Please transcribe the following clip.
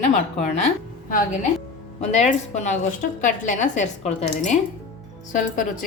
ಮಾಡ್ಕೊಳ್ಳೋಣ. ಹಾಗೆಯೇ ಒಂದೆರಡು ಸ್ಪೂನ್ ಆಗುವಷ್ಟು ಕಡಲೆನ ಸೇರಿಸ್ಕೊಳ್ತಾ ಇದ್ದೀನಿ. ಸ್ವಲ್ಪ ರುಚಿ.